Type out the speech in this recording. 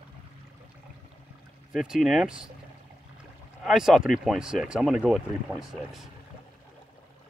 15 amps. I saw 3.6. I'm going to go with 3.6.